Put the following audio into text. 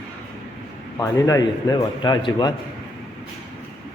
पाणी नाही येत नाही वाटतं अजिबात.